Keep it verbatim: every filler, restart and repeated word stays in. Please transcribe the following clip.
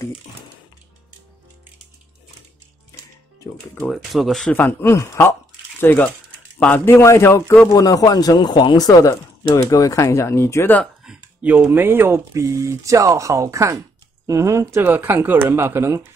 就给各位做个示范。嗯，好，这个把另外一条胳膊呢换成黄色的，就给各位看一下，你觉得有没有比较好看？嗯哼，这个看个人吧，可能。